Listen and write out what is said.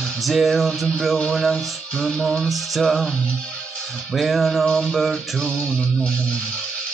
Zero to blow and sperm on the star. We are number two, no.